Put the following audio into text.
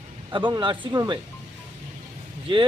এবং নার্সিংহোমে যে।